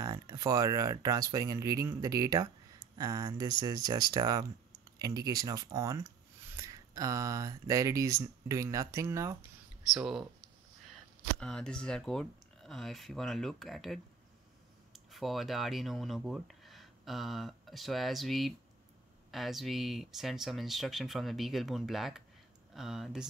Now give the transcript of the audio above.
And for transferring and reading the data, and this is just a indication of on. The LED is doing nothing now. So this is our code. If you want to look at it for the Arduino Uno board. So as we send some instruction from the BeagleBone Black, this